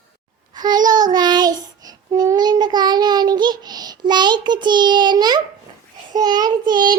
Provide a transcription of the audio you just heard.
Hello guys, നിങ്ങളിത് കാണുകയാണെങ്കിൽ like ചെയ്യണം, ഷെയർ ചെയ്യണം.